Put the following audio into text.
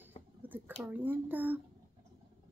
With the coriander.